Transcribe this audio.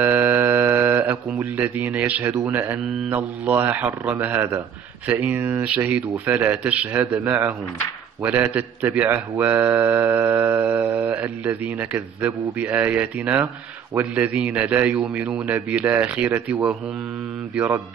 جاءكم الذين يشهدون أن الله حرم هذا فإن شهدوا فلا تشهد معهم ولا تتبع أهواء الذين كذبوا بآياتنا والذين لا يؤمنون بالآخرة وهم بربهم.